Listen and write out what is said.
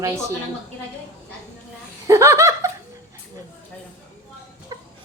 Rice yan. Magtira, Joy. Saan lang lahat?